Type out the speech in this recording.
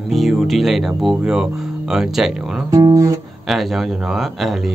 မီကိုတီးလိုက်တာပိုပြီးတော့ကြိုက်တယ်ပေါ့နော်။အဲဒါကြောင့်ကျွန်တော်ကအဲ့ဒါလေး။